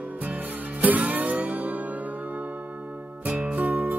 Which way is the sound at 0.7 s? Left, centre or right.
Right.